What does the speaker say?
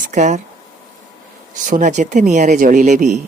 ନମସ୍କାର। ସୁନା ଯେତେ ନିଆଁରେ ଜଳିଲେ ବି।